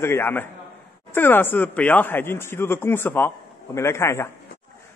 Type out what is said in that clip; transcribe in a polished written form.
这个衙门。这个呢是北洋海军提督的公事房，我们来看一下。